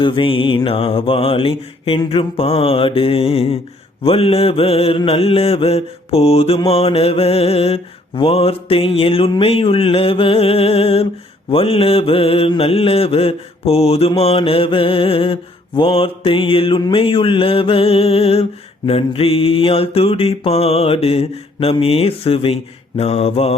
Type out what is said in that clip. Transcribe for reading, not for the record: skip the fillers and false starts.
நாவாலே என்றும் பாடு. வல்லவர், நல்லவர், போதுமானவர், வார்த்தையில் உண்மையுள்ளவர். வல்லவர், நல்லவர், போதுமானவர், வார்த்தையில் உண்மையுள்ளவர். நன்றியால் துதி பாடு நம் இயேசுவை நாவா.